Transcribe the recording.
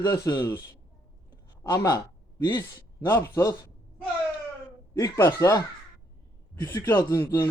Edersiniz. Ama biz ne yapacağız? İlk başta küçük adımlarını.